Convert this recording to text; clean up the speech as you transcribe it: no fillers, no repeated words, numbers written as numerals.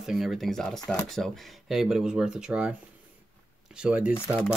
Everything's out of stock. So hey, but it was worth a try. So I did stop by.